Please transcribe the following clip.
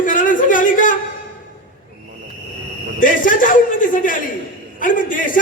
करण्यासाठी आली का? देशाच्या उन्नतीसाठी आली. आणि मग देशा